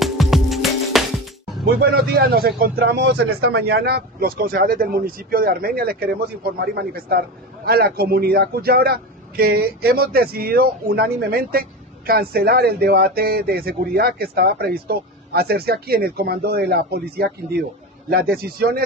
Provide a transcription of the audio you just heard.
Muy buenos días, nos encontramos en esta mañana los concejales del municipio de Armenia. Les queremos informar y manifestar a la comunidad cuyabra que hemos decidido unánimemente cancelar el debate de seguridad que estaba previsto hacerse aquí en el comando de la Policía Quindío. Las decisiones